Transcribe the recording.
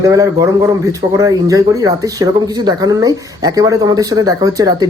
সন্ধ্যাবেলার গরম গরম ভেজ পকোড়া এনজয় করি। রাতে সেরকম কিছু দেখানোর নেই, একেবারে তোমাদের সাথে দেখা হচ্ছে রাতে।